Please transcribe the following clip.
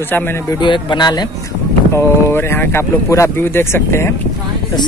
सोचा मैंने वीडियो एक बना लें और यहाँ का आप लोग पूरा व्यू देख सकते हैं। तो।